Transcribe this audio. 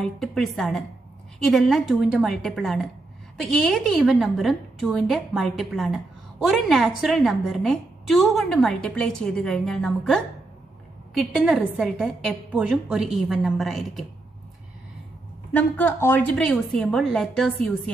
Multiples ആണ്. ഇതെല്ലാം 2-ന്റെ multiple ആണ്. അപ്പോൾ ഏത് ഈവൻ നമ്പറും 2-ന്റെ മൾട്ടിപ്പിൾ ആണ്. ഒരു നാച്ചുറൽ നമ്പറിനെ 2 കൊണ്ട് മൾട്ടിപ്ലൈ ചെയ്ത് കഴിഞ്ഞാൽ നമുക്ക് കിട്ടുന്ന റിസൾട്ട് എപ്പോഴും ഒരു ഈവൻ നമ്പർ ആയിരിക്കും. നമുക്ക് ഓൾജിബ്ര യൂസ് ചെയ്യുമ്പോൾ ലെറ്റേഴ്സ് യൂസ്.